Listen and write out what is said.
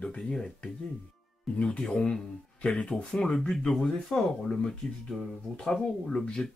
D'obéir et de payer. Ils nous diront quel est au fond le but de vos efforts, le motif de vos travaux, l'objet de